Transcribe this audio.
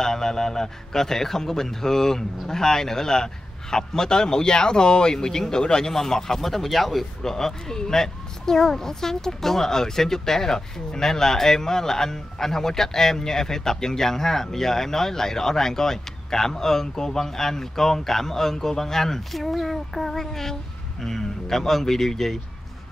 Là cơ thể không có bình thường. Thứ hai nữa là học mới tới mẫu giáo thôi, 19 tuổi rồi nhưng mà học mới tới mẫu giáo rồi nên Vô để xem chút. Đúng rồi, xem chút té rồi. Nên là em á, là anh không có trách em nhưng em phải tập dần dần ha. Bây giờ em nói lại rõ ràng coi. Cảm ơn cô Vân Anh, con cảm ơn cô Vân Anh. Cảm ơn cô Vân Anh. Ừ, cảm ơn vì điều gì?